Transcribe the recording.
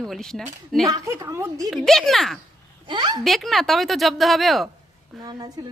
বলিস না, নে। নাকে কামড় দিয়ে। দেখ না, দেখ না, তবে তো জব্দ হবে ও। না না, ছেলে।